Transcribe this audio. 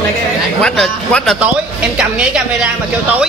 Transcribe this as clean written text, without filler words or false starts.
What the tối. Em cầm ngay camera mà kêu tối.